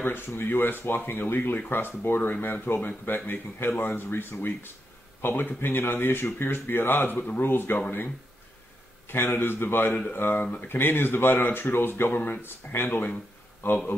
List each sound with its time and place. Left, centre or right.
0.4 s speech: left
9.0 s speech: left
10.4 s speech: left
10.7 s speech: left